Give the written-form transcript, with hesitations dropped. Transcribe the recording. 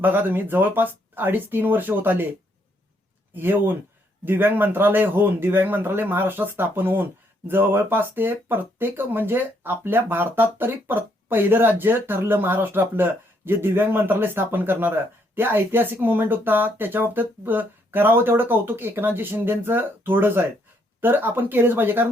बघा तुम्ही, जवळपास 2.5-3 वर्ष होत आले हे होऊन, दिव्यांग मंत्रालय होऊन, दिव्यांग मंत्रालय महाराष्ट्रात स्थापन होऊन जवळपास ते प्रत्येक म्हणजे आपल्या भारतात तरी पहिलं राज्य ठरलं महाराष्ट्र आपलं, जे दिव्यांग मंत्रालय स्थापन करणारं. ते ऐतिहासिक मुवमेंट होता. त्याच्या बाबतीत करावं तेवढं कौतुक एकनाथजी शिंदेचं थोडंच आहे. तर आपण केलंच पाहिजे, कारण.